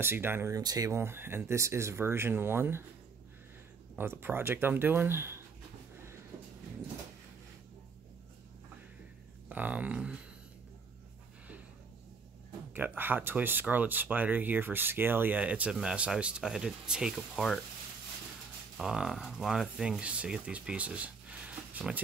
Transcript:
Messy dining room table, and this is version 1 of the project I'm doing. Got Hot Toys Scarlet Spider here for scale. Yeah, it's a mess. I had to take apart a lot of things to get these pieces. So my